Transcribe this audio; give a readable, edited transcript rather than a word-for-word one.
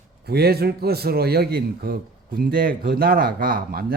구해줄 것으로 여긴 그 군대 그 나라가 만약.